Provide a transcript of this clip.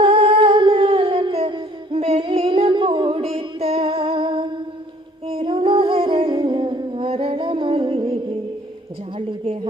ಮ್ಯಾಲಕ ಬೆಳ್ಳಿನ ಕೂಡಿತ್ತ. ಇರುಳ ಹೆರಳಿನ ಅರಳ ಮಲ್ಲಿಗೆ ಜಾಳಿಗೆ.